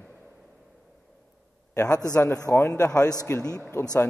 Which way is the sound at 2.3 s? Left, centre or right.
Left.